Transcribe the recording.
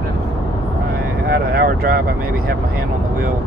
I had an hour drive. I maybe have my hand on the wheel.